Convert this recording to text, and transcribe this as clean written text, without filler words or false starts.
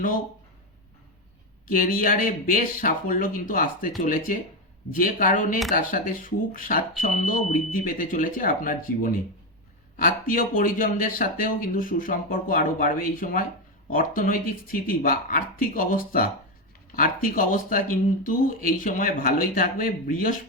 কেরিয়ারে বেশ সাফল্য কিন্তু আসতে চলেছে, যে কারণে তার সাথে সুখ স্বাচ্ছন্দ্য বৃদ্ধি পেতে চলেছে আপনার জীবনে। আত্মীয় পরিজনদের সাথেও কিন্তু সুসম্পর্ক আরও বাড়বে এই সময়। অর্থনৈতিক স্থিতি বা আর্থিক অবস্থা কিন্তু এই সময় ভালোই থাকবে। বৃহস্পতি।